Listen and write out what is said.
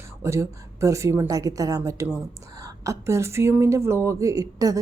ഒരു പെർഫ്യൂം ഉണ്ടാക്കി തരാൻ പറ്റുമോ. ആ പെർഫ്യൂമിന്റെ വ്ളോഗ് ഇട്ടത്.